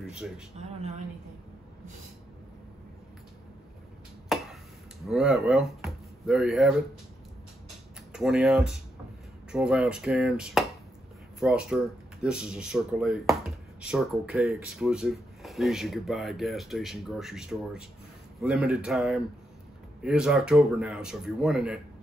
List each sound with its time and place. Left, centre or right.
0.0 s speech: centre
0.6 s speech: right
4.3 s a sound: centre
5.0 s speech: centre
8.1 s speech: centre